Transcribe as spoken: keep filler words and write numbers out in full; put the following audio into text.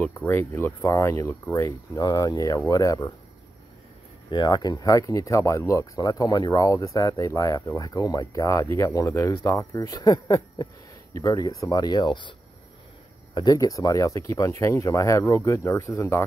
Look great, you look fine, you look great. Uh, yeah, whatever. Yeah, I can. How can you tell by looks? When I told my neurologist that, they laughed. They're like, oh my God, you got one of those doctors? You better get somebody else. I did get somebody else. They keep on changing them. I had real good nurses and doctors.